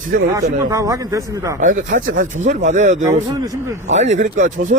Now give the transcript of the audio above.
지정을 했잖아요. 신분 다 확인됐습니다. 아니, 그러니까 같이 가서 조서를 받아야 돼요. 우리 선생님 신분 주세요. 아니, 그러니까 조서.